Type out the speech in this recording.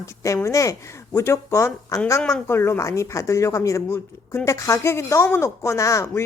때문에 무조건 안강만 걸로 많이 받으려고 합니다. 근데 가격이 너무 높거나